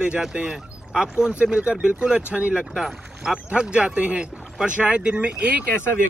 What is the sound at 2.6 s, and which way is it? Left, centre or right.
Speech, centre.